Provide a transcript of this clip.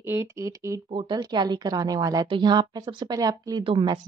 888 portal क्या लेकर आने वाला है। तो यहाँ पर सबसे पहले आपके लिए दो मैसेज।